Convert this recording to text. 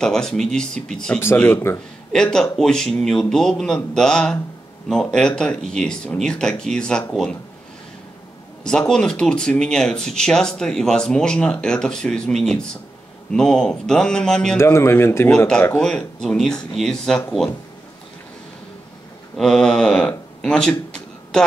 185 Абсолютно. Дней. Это очень неудобно, да, но это есть. У них такие законы. Законы в Турции меняются часто, и, возможно, это все изменится. Но в данный момент именно вот такой у них есть закон. Значит,